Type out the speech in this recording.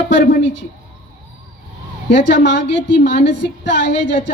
परभणीची. याच्या मागे ती मानसिकता आहे ज्याच्या.